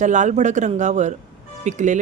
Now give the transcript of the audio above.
त्या लाल भडक रंगावर पिकलेले.